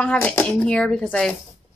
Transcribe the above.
Don't have it in here because I